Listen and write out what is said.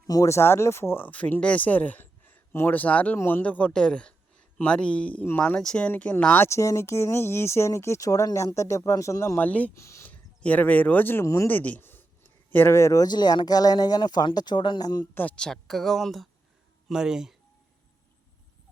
3 సార్లు పిండేశారు, 3 సార్లు మందు కొట్టారు. మరి మన చేనికి, నా చేనికి, ఈ చేనికి చూడండి ఎంత డిఫరెన్స్ ఉందో. మళ్ళీ 20 రోజులు ముందు ఇది, 20 రోజులు వెనకాలైనా కానీ పంట చూడండి ఎంత చక్కగా ఉందో. మరి.